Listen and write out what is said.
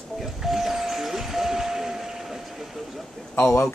Yep, we got 2 letters for you. Let's get those up there. Oh,